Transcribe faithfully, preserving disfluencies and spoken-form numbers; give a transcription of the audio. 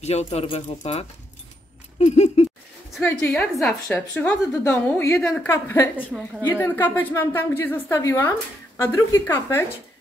Wziął torbę chłopak. Słuchajcie, jak zawsze, przychodzę do domu, jeden kapeć, jeden kapeć mam tam, gdzie zostawiłam, a drugi kapeć.